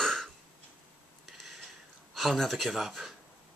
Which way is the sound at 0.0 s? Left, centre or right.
Centre.